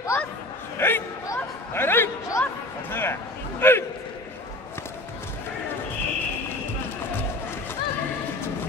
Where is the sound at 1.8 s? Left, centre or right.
Left.